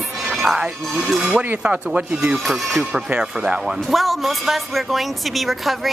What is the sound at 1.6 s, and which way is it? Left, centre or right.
Speech, right.